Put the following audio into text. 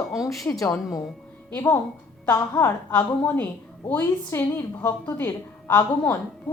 অংশে জন্ম এবং তাহার আগমনে ওই শ্রেণীর ভক্তদের আগমন।